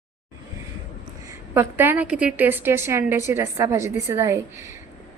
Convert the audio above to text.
बघताय ना किती टेस्टी अशी अंड्याची रस्सा भाजी दिसत आहे.